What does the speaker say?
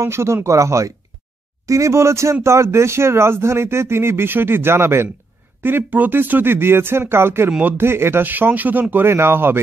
সংশোধন করা হয়। তিনি বলেছেন তার দেশের রাজধানীতে তিনি বিষয়টি জানাবেন। তিনি প্রতিশ্রুতি দিয়েছেন কালকের মধ্যে এটা সংশোধন করে নেওয়া হবে।